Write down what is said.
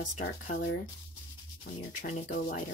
Dark color when you're trying to go lighter.